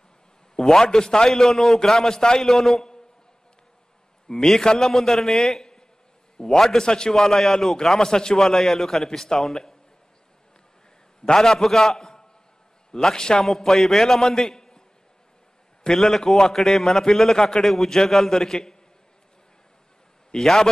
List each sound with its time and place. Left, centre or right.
0.6 s a man's voice: centre
4.3 s a man's voice: centre
5.6 s a sound: centre
6.3 s a man's voice: centre
7.2 s a man's voice: centre
8.0 s a man's voice: centre
11.3 s a man's voice: centre
13.5 s a man's voice: centre
15.8 s a man's voice: centre
20.2 s a man's voice: centre